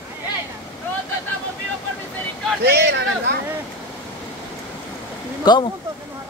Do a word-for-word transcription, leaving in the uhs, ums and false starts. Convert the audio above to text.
Nosotros estamos vivos por misericordia. Sí, la verdad. ¿Cómo?